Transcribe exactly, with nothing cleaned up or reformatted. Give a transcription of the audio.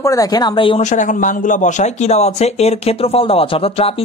করে দেখেন আমরা এই অনুসারে এখন মানগুলো বসাই। কি দেওয়া আছে? এর ক্ষেত্রফল দেওয়া আছে, অর্থাৎ ট্রাপিজিয়াম।